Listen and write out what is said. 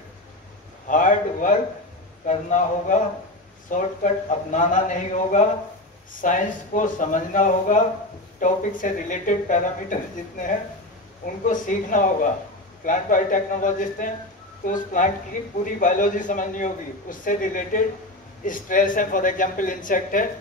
Hard work करना होगा, shortcut अपनाना नहीं होगा, साइंस को समझना होगा, टॉपिक से रिलेटेड पैरामीटर जितने हैं उनको सीखना होगा। प्लांट बायोटेक्नोलॉजिस्ट हैं तो उस प्लांट की पूरी बायोलॉजी समझनी होगी, उससे रिलेटेड स्ट्रेस है, for example insect है।